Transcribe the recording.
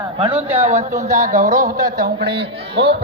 म्हणून त्या वस्तूंचा गौरव होता चौकडे.